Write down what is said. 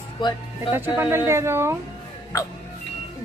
What? Le está chupando el dedo.